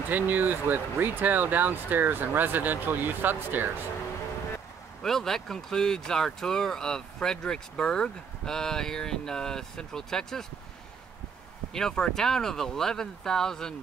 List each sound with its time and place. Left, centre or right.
0.1 s speech: right
5.0 s speech: centre
11.7 s speech: centre